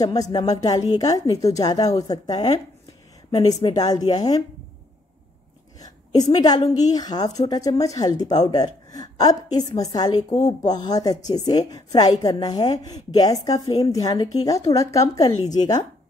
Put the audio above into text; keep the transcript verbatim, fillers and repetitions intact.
चम्मच नमक डालिएगा, नहीं तो ज़्यादा हो सकता है। मैंने इसमें डाल दिया है। इसमें डालूंगी हाफ छोटा चम्मच हल्दी पाउडर। अब इस मसाले को बहुत अच्छे से फ्राई करना है। गैस का फ्लेम ध्यान रखिएगा, थोड़ा कम कर लीजिएगा।